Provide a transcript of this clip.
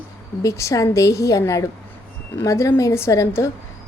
భిక్షాందేహి అన్నాడు మధురమైన స్వరంతో.